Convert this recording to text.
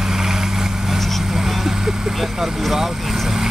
Adesso si prepara. Via il carburante.